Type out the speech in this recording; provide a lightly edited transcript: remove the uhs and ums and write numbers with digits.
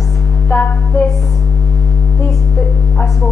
That I suppose.